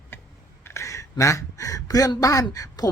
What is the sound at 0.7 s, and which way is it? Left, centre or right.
Speech, left.